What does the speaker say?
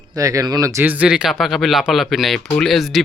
দেখেন কোনো ঝিরঝিরি কাপাকাপি লাফালাফি নেই, ফুল এইচডি।